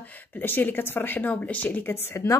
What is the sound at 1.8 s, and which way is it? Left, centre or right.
Speech, left.